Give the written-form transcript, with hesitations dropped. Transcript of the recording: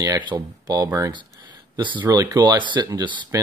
The actual ball bearings. This is really cool. I sit and just spin.